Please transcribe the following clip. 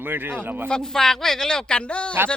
มื้อนี้ล่ะวะ ฝากไว้กันแล้วกันเด้อ ครับ